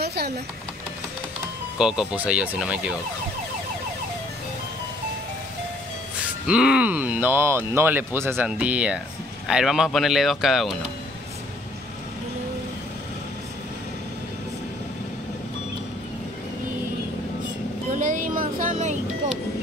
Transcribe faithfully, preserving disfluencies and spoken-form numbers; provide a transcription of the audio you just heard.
Manzana. Coco puse yo, si no me equivoco. Mmm, no, no le puse sandía. A ver, vamos a ponerle dos cada uno. Y yo le di manzana y coco.